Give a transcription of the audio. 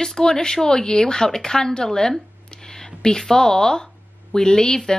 Just going to show you how to candle them before we leave them.